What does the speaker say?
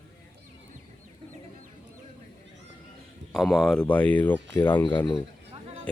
আমার ভাইয়ের রক্তে রাঙ্গানো।